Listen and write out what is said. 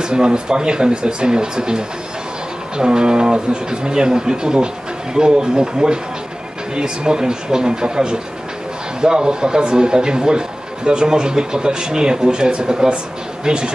Естественно, с помехами, со всеми вот с этими. Значит, изменяем амплитуду до 2 вольт и смотрим, что нам покажет. Да, вот показывает 1 вольт. Даже может быть поточнее, получается как раз меньше, чем